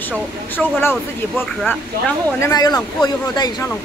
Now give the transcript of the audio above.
收回来我自己剥壳，然后我那边有冷库，一会儿我带你上冷库。